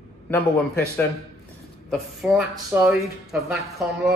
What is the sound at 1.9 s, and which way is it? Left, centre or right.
Speech, centre.